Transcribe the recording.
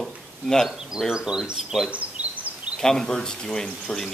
Not rare birds, but common birds doing pretty